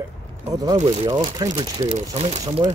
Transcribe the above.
I don't know where we are, Cambridgeshire or something, somewhere.